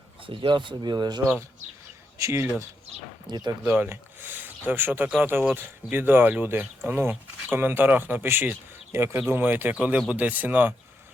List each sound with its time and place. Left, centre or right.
0.3 s speech: right
2.1 s speech: right
3.2 s speech: right
3.7 s speech: right